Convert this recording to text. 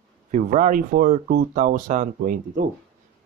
February 4, 2022.